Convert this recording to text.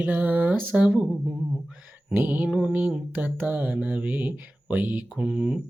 ವಿಲಾಸವು, ನೀನು ನಿಂತ ತಾಣವೇ ವೈಕುಂಠ.